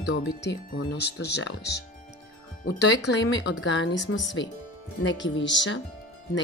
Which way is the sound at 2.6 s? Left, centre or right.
Left.